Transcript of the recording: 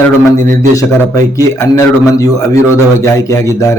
12 ಮಂದಿ ನಿರ್ದೇಶಕರ ಪೈಕಿ 12 ಮಂದಿಯು ಅವಿರೋಧವಾಗಿ ಆಯ್ಕೆಯಾಗಿದ್ದಾರೆ.